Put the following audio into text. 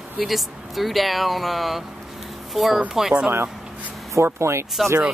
We just threw down 4 mile. 4.0.